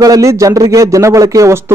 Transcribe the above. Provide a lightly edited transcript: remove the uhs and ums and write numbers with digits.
ಗಳಲ್ಲಿ ಜನರಿಗೆ ದಿನಬಳಕೆಯ ವಸ್ತು.